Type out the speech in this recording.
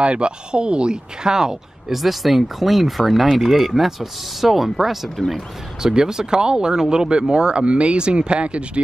But holy cow, is this thing clean for a 98, and that's what's so impressive to me. So give us a call, learn a little bit more. Amazing package deal.